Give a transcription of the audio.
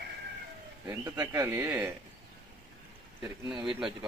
ரெண்டு தக்காளி. சரி, இன்னும் வீட்டில் வச்சுட்டு.